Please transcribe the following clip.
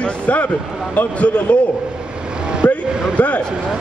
Sabbath unto the Lord. Bake that.